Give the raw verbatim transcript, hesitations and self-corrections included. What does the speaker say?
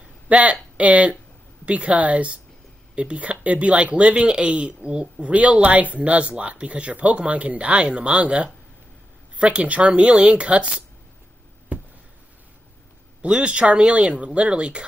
That, and because it'd be, it'd be like living a real-life Nuzlocke, because your Pokemon can die in the manga. Frickin' Charmeleon cuts... Blue's Charmeleon literally